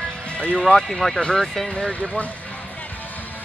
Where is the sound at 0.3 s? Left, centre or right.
Left.